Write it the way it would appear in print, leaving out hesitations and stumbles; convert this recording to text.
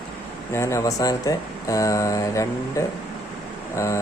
ഞാൻ അവസാനത്തെ രണ്ട്.